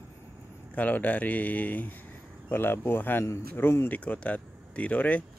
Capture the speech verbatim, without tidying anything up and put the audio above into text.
Kalau dari pelabuhan Rum di kota Tidore.